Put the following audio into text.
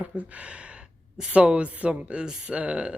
соусом з